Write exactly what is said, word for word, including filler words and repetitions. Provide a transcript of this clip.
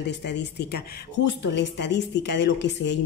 De Estadística, justo la estadística de lo que se